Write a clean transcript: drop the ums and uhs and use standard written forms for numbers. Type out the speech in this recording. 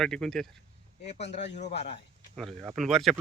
Variety कोणती आहे sir? हे 15012 आहे. 15. आपण वरच्या.